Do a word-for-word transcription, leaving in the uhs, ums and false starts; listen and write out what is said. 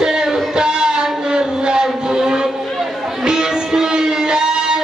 الشيطان الرجيم. بسم الله.